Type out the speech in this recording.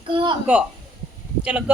ગ. ચલો.